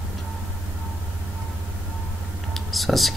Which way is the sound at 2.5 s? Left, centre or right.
Centre.